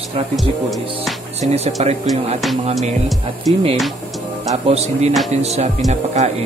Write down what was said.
Strategy ko is siniseparate ko yung ating mga male at female, tapos hindi natin siya pinapakain.